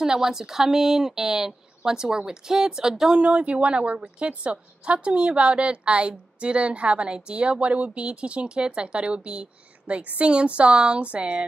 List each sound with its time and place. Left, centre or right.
0.0 s a woman's voice: centre
3.2 s speech: right